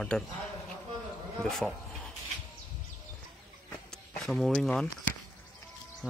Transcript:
Water before. So moving on.